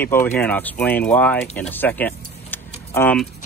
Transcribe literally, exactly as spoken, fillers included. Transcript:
Over here, and I'll explain why in a second. Um,